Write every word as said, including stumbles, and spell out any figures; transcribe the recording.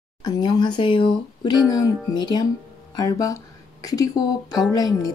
안녕하세요. 우리는 미리암, 알바, 그리고 파울라입니다.